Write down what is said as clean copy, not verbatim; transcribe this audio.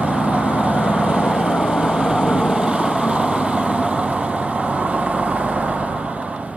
(no speech)